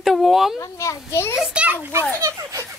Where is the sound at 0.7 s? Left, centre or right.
Left.